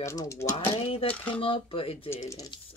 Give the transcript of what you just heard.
I don't know why that came up, but it did. It's